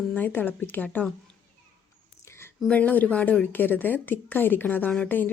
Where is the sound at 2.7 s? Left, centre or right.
Left.